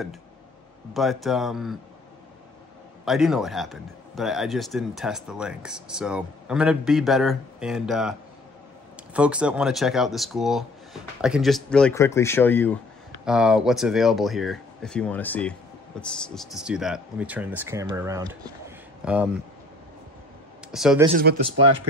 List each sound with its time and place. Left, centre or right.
0.9 s a man's voice: centre
3.1 s a man's voice: centre
20.7 s a man's voice: centre
21.3 s speech: right